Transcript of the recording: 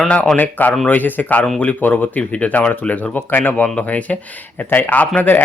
কেননা অনেক কারণ রয়েছে, সে কারণগুলি পরবর্তী ভিডিওতে আমরা তুলে ধরবো কেন বন্ধ হয়েছে। তাই আপনাদের।